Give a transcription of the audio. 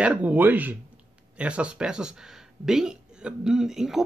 Hoje essas peças bem em